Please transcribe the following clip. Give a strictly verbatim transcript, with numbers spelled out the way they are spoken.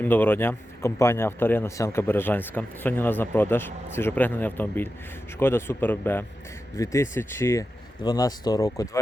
Всім доброго дня. Компанія «Авторинок», Сянка Бережанська. Сьогодні у нас на продаж свіжопригнаний автомобіль Шкода Супер Б дві тисячі дванадцятого року.